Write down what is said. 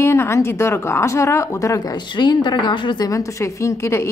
عندي درجة 10 ودرجة 20. درجة 10 زي ما أنتم شايفين كده.